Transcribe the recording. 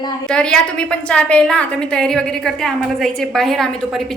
तर या तुम्ही पण चहा प्यायला. आता मी तयारी वगैरे करते, आम्हाला जायचे बाहेर. आम्ही दुपारी.